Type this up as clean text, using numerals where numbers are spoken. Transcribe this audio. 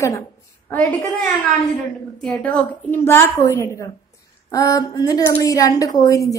എടുക്കുന്നത് ഞാൻ കാണിച്ചിട്ടുണ്ട് കൃത്യമായിട്ട്. ഓക്കെ, ഇനി ബ്ലാക്ക് കോയിൻ എടുക്കണം. എന്നിട്ട് നമ്മൾ ഈ രണ്ട് കോയിനും.